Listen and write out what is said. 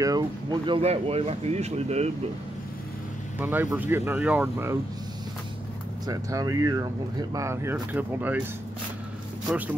We'll go that way like I usually do, but my neighbor's getting their yard mowed. It's that time of year. I'm going to hit mine here in a couple days. First of